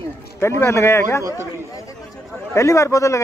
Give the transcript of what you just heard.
पहली बार लगाया क्या? पहली बार पौधा लगाया?